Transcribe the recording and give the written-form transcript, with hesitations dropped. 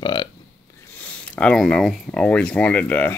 But I don't know. I always wanted to